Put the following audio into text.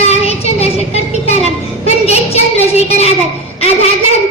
आहे चंद्रशेखर सीताराम, म्हणजे चंद्रशेखर आझाद. आझाद.